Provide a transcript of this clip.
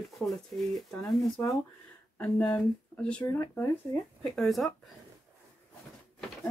Quality denim as well, and I just really like those, so yeah, pick those up.